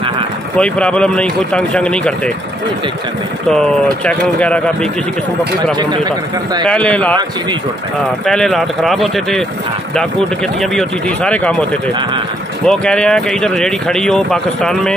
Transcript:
कोई प्रॉब्लम नहीं, कोई तंग शंग नहीं करते, कोई टेंशन नहीं। तो चेकिंग वगैरह का भी किसी किस्म का कोई प्रॉब्लम नहीं होता। पहले हालात नहीं छोड़ता। हाँ, पहले हालात ख़राब होते थे, डाकू डकैतियाँ भी होती थी, सारे काम होते थे। वो कह रहे हैं कि इधर रेड़ी खड़ी हो पाकिस्तान में।